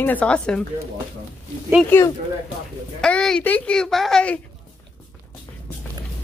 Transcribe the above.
That's awesome. You're welcome. Thank you. Enjoy that coffee, okay? All right, thank you. Bye.